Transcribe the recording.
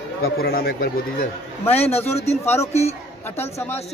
आपका पूरा नाम एक बार बोल दीजिए। मैं नजरुद्दीन फारूकी, अटल समाज।